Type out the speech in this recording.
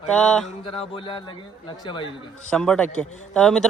तर देवरुंगचं नाव बोलल्या लगे लक्ष पाहिजे. 100%. तर मित्र.